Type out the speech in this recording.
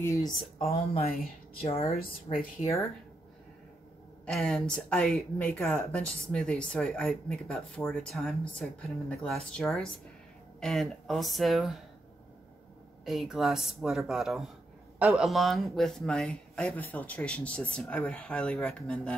Use all my jars right here, and I make a bunch of smoothies, so I make about 4 at a time, so I put them in the glass jars, and also a glass water bottle. Oh, along with my, I have a filtration system. I would highly recommend that.